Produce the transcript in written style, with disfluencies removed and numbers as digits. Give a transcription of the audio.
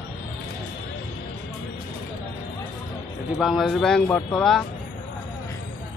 এটি বাংলাদেশ ব্যাংক বটতলা।